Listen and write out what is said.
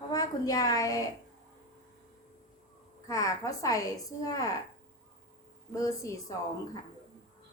ราะว่าคุณยาย ค่ะเขาใส่เสื้อ เบอร์42ค่ะ